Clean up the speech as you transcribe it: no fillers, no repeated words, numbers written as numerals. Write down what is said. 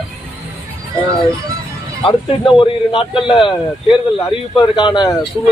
அடுத்து இன்னும் ஒரு 2 நாட்கள்ல தேர்தல் அறிவிப்பதற்கான சூழ்நிலை.